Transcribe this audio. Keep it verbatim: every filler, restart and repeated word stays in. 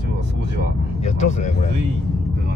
掃除はやってますね、これ。随分。